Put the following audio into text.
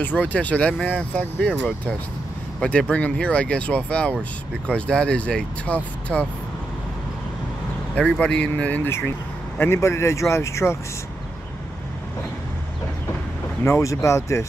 Road test, so that may in fact be a road test. But they bring them here, I guess, off hours, because that is a tough, tough. Everybody in the industry, anybody that drives trucks knows about this.